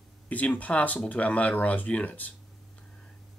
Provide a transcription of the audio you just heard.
is impassable to our motorised units.